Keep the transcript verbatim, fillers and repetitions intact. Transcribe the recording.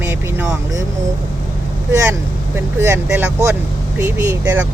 แม่พี่น้องหรือหมู่ เพื่อนเพื่อนๆแต่ละคนพี่ๆแต่ละ